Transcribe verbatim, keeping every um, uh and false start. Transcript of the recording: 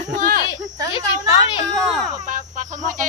Chị chị bao đi. Bà bà không.